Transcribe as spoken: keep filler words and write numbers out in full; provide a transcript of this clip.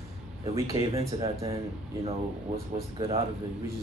If we cave into that, then, you know, what's, what's good out of it? We just